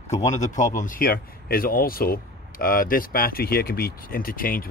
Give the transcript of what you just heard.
Because one of the problems here is also this battery here can be interchanged.